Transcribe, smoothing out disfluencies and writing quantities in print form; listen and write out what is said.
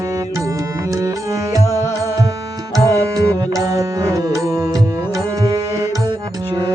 मिळूनिया आपुला तो देव.